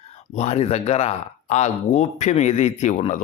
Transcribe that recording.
వారి దగ్గర ఆ గోప్యం ఏదైతే ఉన్నదో.